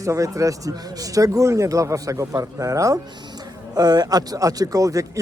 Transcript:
Treści, szczególnie dla waszego partnera. Aczkolwiek.